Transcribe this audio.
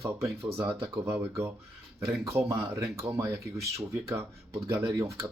TVP Info zaatakowały go rękoma jakiegoś człowieka pod galerią w